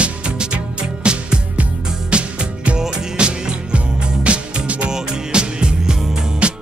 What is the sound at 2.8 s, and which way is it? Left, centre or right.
Music, centre.